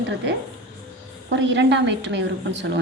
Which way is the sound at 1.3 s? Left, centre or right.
Right.